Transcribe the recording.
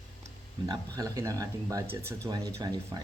Napakalaki ng ating budget sa 2025.